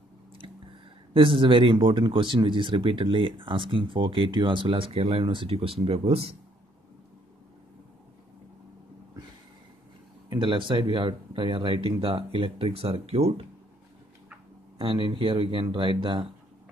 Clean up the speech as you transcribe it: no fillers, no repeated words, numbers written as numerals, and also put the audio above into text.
This is a very important question which is repeatedly asking for KTU as well as Kerala University question papers. In the left side we are writing the electric circuit, and in here we can write the